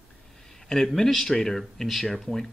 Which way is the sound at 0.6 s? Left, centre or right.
Centre.